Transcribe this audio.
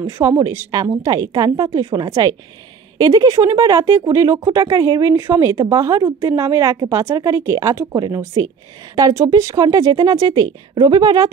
সমরেশ, এমনটাই কান পাতলে শোনা যায়। এদিকে শনিবার রাতে 20 লক্ষ টাকার হেরোইন সমেত বাহার উদ্দিন নামের এক পাচারকারীকে আটক করেন ওসি। তার 24 ঘন্টা যেতে না যেতেই রবিবার রাতে।